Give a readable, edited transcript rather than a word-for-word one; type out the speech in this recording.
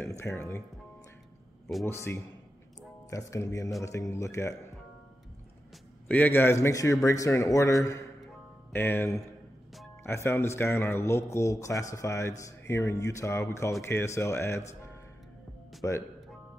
Apparently, but we'll see. That's going to be another thing to look at. But yeah, guys, make sure your brakes are in order. And I found this guy in our local classifieds here in Utah. We call it KSL ads. But